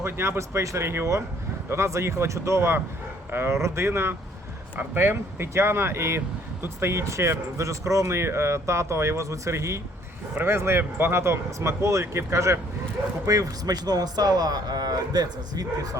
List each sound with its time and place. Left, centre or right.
0.0 s speech: right